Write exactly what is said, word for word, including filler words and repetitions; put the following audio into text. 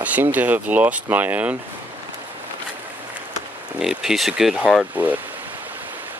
I seem to have lost my own. I need a piece of good hardwood.